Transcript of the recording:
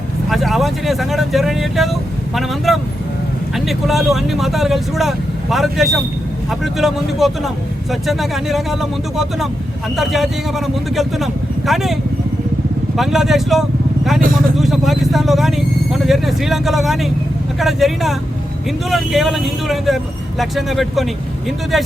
అవాంఛనీయ సంఘటన జరగనీయట్లేదు. మనమందరం అన్ని కులాలు, అన్ని మతాలు కలిసి కూడా భారతదేశం అభివృద్ధిలో ముందుకు పోతున్నాం. స్వచ్ఛందంగా అన్ని రంగాల్లో ముందుకు పోతున్నాం. అంతర్జాతీయంగా మనం ముందుకెళ్తున్నాం. కానీ బంగ్లాదేశ్లో కానీ, మొన్న చూసిన పాకిస్తాన్లో కానీ, మొన్న జరిగిన శ్రీలంకలో కానీ, అక్కడ జరిగిన హిందువులను కేవలం హిందువులను లక్ష్యంగా పెట్టుకొని హిందూ దేశ.